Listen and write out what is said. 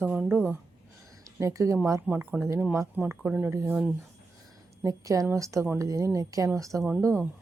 ತೊಗೊಂಡು ನೆಕ್ಕಿಗೆ ಮಾರ್ಕ್ ಮಾಡ್ಕೊಂಡಿದ್ದೀನಿ. ಮಾರ್ಕ್ ಮಾಡ್ಕೊಂಡು ನೋಡಿ, ಒಂದು ನೆಕ್ ಕ್ಯಾನ್ವಾಸ್ ತೊಗೊಂಡಿದ್ದೀನಿ. ನೆಕ್ ಕ್ಯಾನ್ವಾಸ್ ತೊಗೊಂಡು.